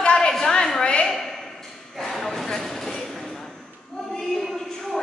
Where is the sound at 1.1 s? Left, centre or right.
Centre.